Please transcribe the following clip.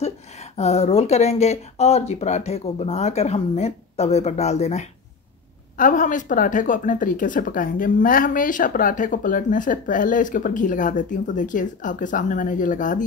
Role करेंगे और जी पराठे को बनाकर हमने तवे पर डाल देना है। अब हम इस पराठे को अपने तरीके से पकाएंगे। मैं हमेशा पराठे को पलटने से पहले इसके ऊपर घी लगा देती हूँ। तो देखिए आपके सामने मैंने ये लगा दी।